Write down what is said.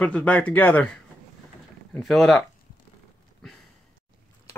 Put this back together and fill it up.